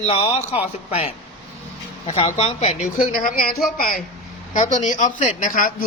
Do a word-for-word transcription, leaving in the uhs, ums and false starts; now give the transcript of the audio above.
ล้อขอบ สิบแปด นะครับกว้าง แปด นิ้วครึ่งนะครับ งานทั่วไปครับตัวนี้ offset นะครับ